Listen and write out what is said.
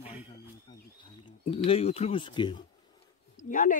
내가 이거 들고 있을게. 야네.